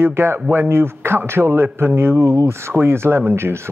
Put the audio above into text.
You get when you've cut your lip and you squeeze lemon juice.